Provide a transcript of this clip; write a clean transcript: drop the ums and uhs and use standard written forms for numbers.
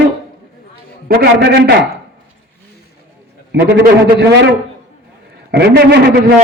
ఒక అర్ధ గంట మొదటి బహుమతి వచ్చిన వారు, రెండో బహుమతి వచ్చిన.